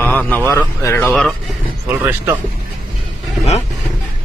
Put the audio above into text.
1 hour, 2 hour full rest. ಹಾಂ.